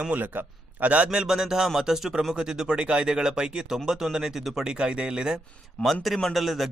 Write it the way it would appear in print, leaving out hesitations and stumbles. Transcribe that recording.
ಮೂಲಕ. ಅದಾದ್ಮೇಲೆ ಬಂದಂತಹ ಮತ್ತಷ್ಟು ಪ್ರಮುಖ ತಿದ್ದುಪಡಿ ಕಾಯ್ದೆಗಳ ಪೈಕಿ 91ನೇ ತಿದ್ದುಪಡಿ ಕಾಯ್ದೆಯಲ್ಲಿದೆ. ಮಂತ್ರಿಮಂಡಲದ.